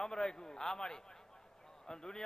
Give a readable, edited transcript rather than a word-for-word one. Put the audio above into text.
રાખ્યું. હા માળી. અને દુનિયા.